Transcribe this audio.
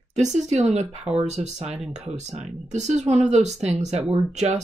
This is dealing with powers of sine and cosine. This is one of those things that we're just